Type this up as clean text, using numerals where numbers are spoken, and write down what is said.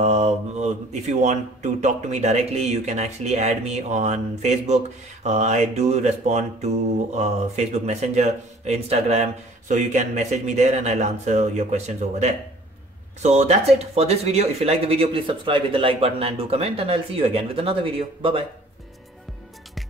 If you want to talk to me directly, you can actually add me on Facebook. I do respond to Facebook Messenger, Instagram, so you can message me there and I'll answer your questions over there. So that's it for this video. If you like the video, please subscribe, hit the like button and do comment, and I'll see you again with another video. Bye bye.